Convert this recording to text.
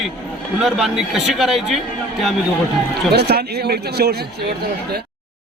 पुनर्बांधणी कशी करायची ते आम्ही दोघं ठरवू. चलो. शेवटचं. शेवटचा प्रश्न.